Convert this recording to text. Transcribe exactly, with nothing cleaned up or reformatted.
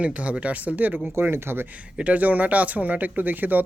নিতে হবে, টার্সেল দিয়ে এরকম করে নিতে হবে। এটার যে ওনাটা আছে, ওনাটা একটু দেখিয়ে দাও।